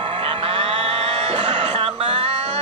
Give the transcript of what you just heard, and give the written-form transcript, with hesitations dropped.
Come on, come on.